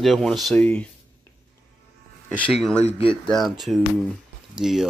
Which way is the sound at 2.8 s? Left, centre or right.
Left.